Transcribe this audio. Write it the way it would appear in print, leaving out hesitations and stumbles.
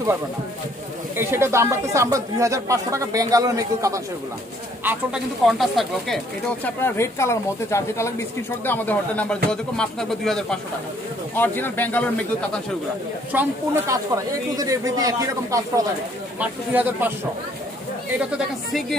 পারবেন না। এই সেটার দাম রাখতেছে আমরা 2500 টাকা। ব্যাঙ্গালোর মেঘদূত কাতান শাড়িগুলো আঁচলটা কিন্তু কন্ট্রাস্ট থাকবে, ওকে। এটা হচ্ছে আপনার রেড কালার মধ্যে, যার যেটা লাগবে স্ক্রিনশট দিয়ে আমাদের হোটেল নাম্বার যোগাযোগ করে, মাত্র থাকবে 2500 টাকা। অরিজিনাল ব্যাঙ্গালোর মেঘদূত কাতান শাড়িগুলো সম্পূর্ণ কাজ করা, A to Z everything একই রকম কাজ করা থাকবে, মাত্র 2500। এটা তো দেখেন সি গ্রিন।